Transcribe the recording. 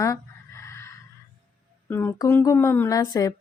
குங்குமம்லாம்.